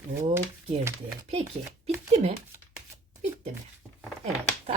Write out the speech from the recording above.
Hop girdi. Peki bitti mi? Bitti mi? Evet.